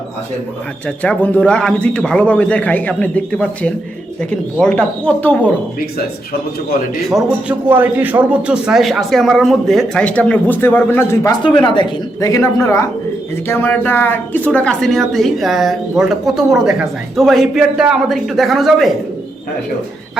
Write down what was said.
হাঁসের মোটা। আচ্ছা আচ্ছা বন্ধুরা, আমি যদি একটু ভালোভাবে দেখাই, আপনি দেখতে পাচ্ছেন, দেখেন বলটা কত বড়, বিগ সাইজ, সর্বোচ্চ কোয়ালিটি, সর্বোচ্চ কোয়ালিটি, সর্বোচ্চ সাইজ। আজকে ক্যামেরার মধ্যে সাইজটা আপনি বুঝতে পারবেন না যদি বাস্তবে না দেখেন। দেখেন আপনারা, এই যে ক্যামেরাটা কিছুটা কাছে নেওয়াতেই বলটা কত বড় দেখা যায়। তো ভাই, এই পেয়ারটা আমাদের একটু দেখানো যাবে? হ্যাঁ, শিওর।